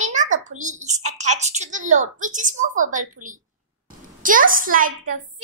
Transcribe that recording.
Another pulley is attached to the load, which is movable pulley. Just like the